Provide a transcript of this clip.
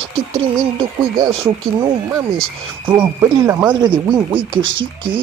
Qué tremendo juegazo, que no mames. Romperle la madre de Wind Waker sí que